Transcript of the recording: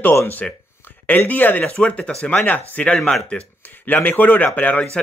11. El día de la suerte esta semana será el martes. La mejor hora para realizar